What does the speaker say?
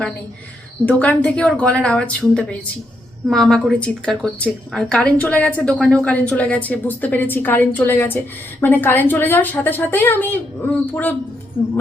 দোকান থেকে ওর গলার আওয়াজ শুনতে পেয়েছি, মামা করে চিৎকার করছে। আর কারেন্ট চলে গেছে, দোকানেও কারেন্ট চলে গেছে, বুঝতে পেরেছি কারেন্ট চলে গেছে। মানে কারেন্ট চলে যাওয়ার সাথে সাথেই আমি পুরো।